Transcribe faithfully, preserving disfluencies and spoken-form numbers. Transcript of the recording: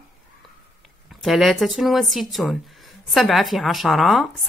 ثلاثة وستون، سبعة في عشرة.